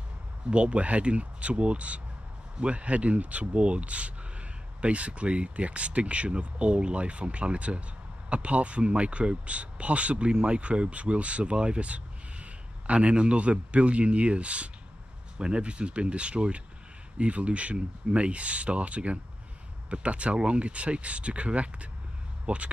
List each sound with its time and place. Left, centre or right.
0.5 s speech: right